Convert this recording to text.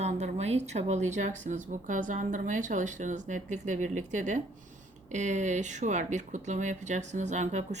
Kazandırmayı çabalayacaksınız. Bu kazandırmaya çalıştığınız netlikle birlikte de şu var, bir kutlama yapacaksınız. Anka kuşu.